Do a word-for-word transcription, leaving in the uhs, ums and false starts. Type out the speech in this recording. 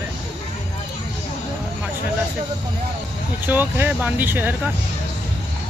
और माशाल्लाह से ये चौक है बांदी शहर का।